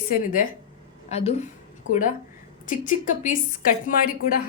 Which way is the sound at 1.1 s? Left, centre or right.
Left.